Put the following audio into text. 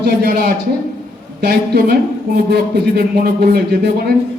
যারা আছে দায়িত্বম্যান, কোনো ব্লক প্রেসিডেন্ট মনে করলে যেতে পারেন।